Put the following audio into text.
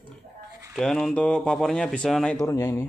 Dan untuk popornya bisa naik turun ya ini.